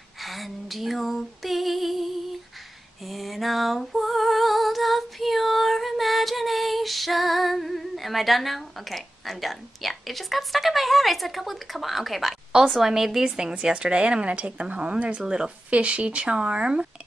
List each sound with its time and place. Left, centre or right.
0.2 s female singing: centre
12.7 s a woman's voice: centre
13.2 s a woman's voice: right
15.2 s a woman's voice: centre
15.7 s speech: right